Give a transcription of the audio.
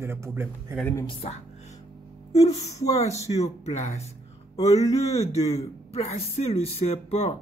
Les problèmes. Regardez même ça. Une fois sur place, au lieu de placer le serpent.